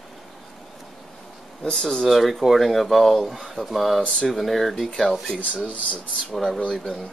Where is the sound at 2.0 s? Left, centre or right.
Centre.